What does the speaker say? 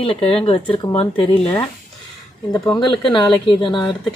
இல்லை கிழங்கு வச்சுருக்குமான்னு தெரியல. இந்த பொங்கலுக்கு நாளைக்கு இதை நான் எடுத்து.